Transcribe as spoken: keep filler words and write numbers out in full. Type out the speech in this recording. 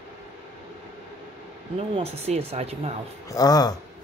No one wants to see inside your mouth. Ah.